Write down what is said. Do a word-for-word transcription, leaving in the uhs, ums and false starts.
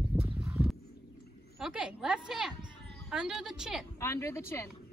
Okay, left hand under the chin. Under the chin.